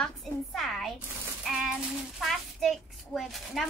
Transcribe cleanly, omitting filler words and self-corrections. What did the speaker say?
Inside and plastics with numbers.